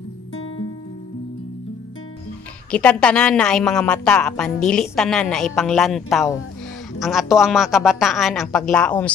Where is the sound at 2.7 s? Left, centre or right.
Centre.